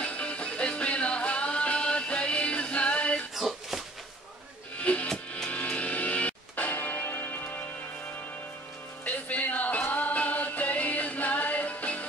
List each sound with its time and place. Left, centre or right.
0.0 s music: left
3.3 s a sound: centre
4.7 s music: left
5.5 s vehicle: left
6.5 s church bell: left
9.0 s music: left